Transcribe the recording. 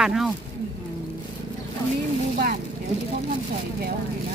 านเฮา มันมีหมู่บ้านแถวที่คนทำสอยแถวนี่นะ